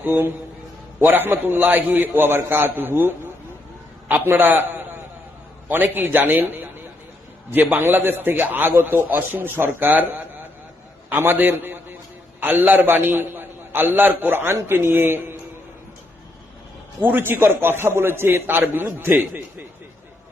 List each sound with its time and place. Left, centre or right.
0.0 s a man's voice: right
9.9 s a man's voice: right
17.0 s a man's voice: right